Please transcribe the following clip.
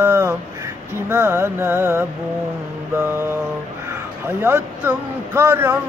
Kime ne bundan? Hayatım karanlık.